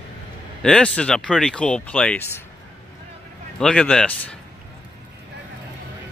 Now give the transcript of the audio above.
This is a pretty cool place. Look at this.